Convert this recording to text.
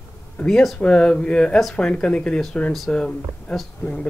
VS S find करने के लिए स्टूडेंट्स, एस नहीं।